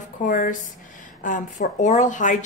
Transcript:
Of course, for oral hygiene.